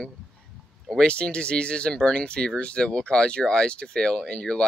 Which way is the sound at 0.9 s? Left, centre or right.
Centre.